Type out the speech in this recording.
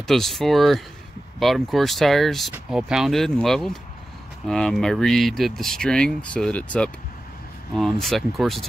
Those four bottom course tires all pounded and leveled. I redid the string so that it's up on the second course of